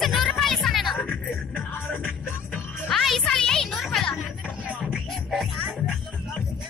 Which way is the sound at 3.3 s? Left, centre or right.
Centre.